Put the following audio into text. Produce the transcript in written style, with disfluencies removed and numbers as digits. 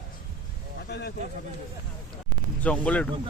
জঙ্গলে ঢুক।